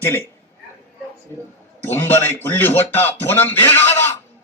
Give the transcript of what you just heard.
பொம்பளை கொல்லி போட்டா புனம் வேகாதா?